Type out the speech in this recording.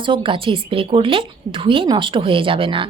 গাছে স্প্রে করলে ধুয়ে নষ্ট হয়ে যাবে না।